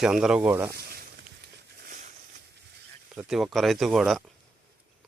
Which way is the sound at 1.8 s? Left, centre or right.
Right.